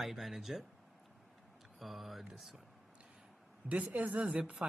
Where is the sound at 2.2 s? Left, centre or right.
Centre.